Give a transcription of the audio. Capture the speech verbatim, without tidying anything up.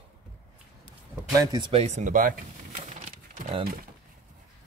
So plenty of space in the back, and